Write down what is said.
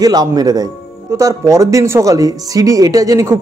লাফ মেরে দেয়। তো তার পরের দিন সকালে সিডি এটা জেনে খুব